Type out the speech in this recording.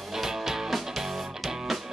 (no speech)